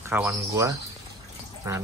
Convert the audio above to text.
Kawan gua. Nah,